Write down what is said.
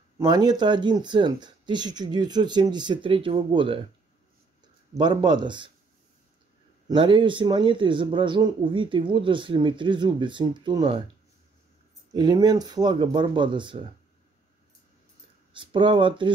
Монета 1 цент 1973 года. Барбадос. На реверсе монеты изображен увитый водорослями трезубец Нептуна. Элемент флага Барбадоса. Справа от